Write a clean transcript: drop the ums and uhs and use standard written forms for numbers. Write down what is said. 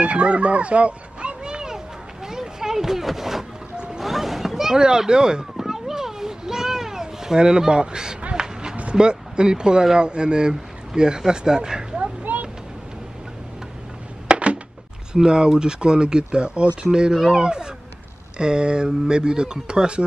Those motor mounts out. What are y'all doing? Playing in the box. But then you pull that out and then, yeah, that's that. So now we're just going to get that alternator off and maybe the compressor.